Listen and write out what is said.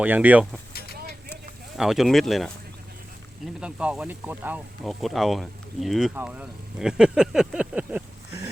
อย่างเดียว เอาจนมิดเลยนะ อันนี้ไม่ต้องตอกวันนี้กดเอา โอ้กดเอายื้อ เข้าแล้วนะ